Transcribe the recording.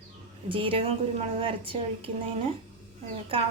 ജീരകം കുരുമുളക് അരച്ച് ഒഴിക്കുന്നതിന്.